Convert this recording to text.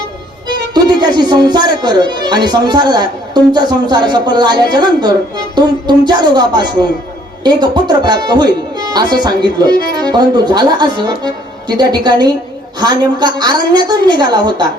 तू तिच्याशी संसार कर आणि तुमचा संसार सफल झाल्याच्या नंतर तुमच्या दोघांपासून एक पुत्र प्राप्त होईल असं सांगितलं. परंतु झालं असं की त्या ठिकाणी हा नेमका अरण्यातून निघाला होता.